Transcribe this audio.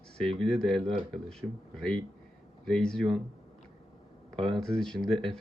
Sevgili değerli arkadaşım Reyzion parantez içinde.